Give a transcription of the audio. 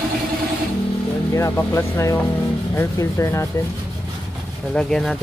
Yun, binabaklas na yung air filter natin. Lalagyan natin.